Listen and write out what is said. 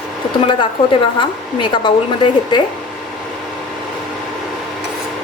तर तुम्हाला दाखवते पहा, मी एका बाऊलमध्ये घेते.